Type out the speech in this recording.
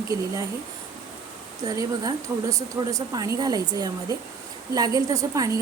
केलेलं आहे. तर हे बघा, थोडंसं थोडंसं पाणी घालायचं यामध्ये, लागेल तसं पाणी.